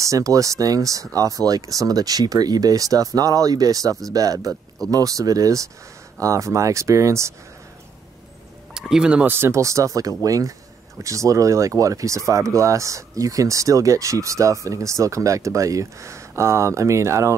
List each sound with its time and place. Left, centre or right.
0.0 s speech: right
8.7 s speech: centre
9.2 s speech: right